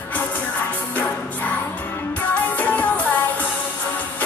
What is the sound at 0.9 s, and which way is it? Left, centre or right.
Music, left.